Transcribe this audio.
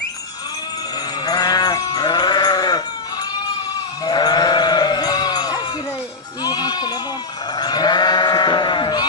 Ah, c'est là, il rentre là-bas. Je sais pas.